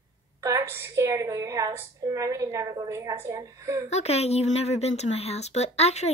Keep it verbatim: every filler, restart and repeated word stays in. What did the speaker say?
God, I'm scared to go to your house. Remind me to never go to your house again. Okay, you've never been to my house, but actually.